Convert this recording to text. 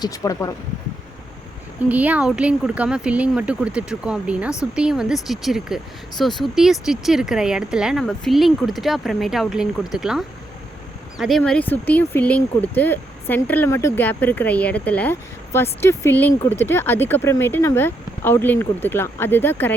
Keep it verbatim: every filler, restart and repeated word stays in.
Stitch போட போகிறோம். இங்கே ஏன் அவுட்லைன் கொடுக்காம ஃபில்லிங் மட்டும் கொடுத்துட்ருக்கோம் அப்படின்னா, சுற்றியும் வந்து ஸ்டிச் இருக்குது. ஸோ சுற்றியும் ஸ்டிச் இருக்கிற இடத்துல நம்ம ஃபில்லிங் கொடுத்துட்டு அப்புறமேட்டு அவுட்லைன் கொடுத்துக்கலாம். அதே மாதிரி சுற்றியும் ஃபில்லிங் கொடுத்து சென்டரில் மட்டும் கேப் இருக்கிற இடத்துல ஃபஸ்ட்டு ஃபில்லிங் கொடுத்துட்டு அதுக்கப்புறமேட்டு நம்ம அவுட்லைன் கொடுத்துக்கலாம். அதுதான் கரெக்ட்.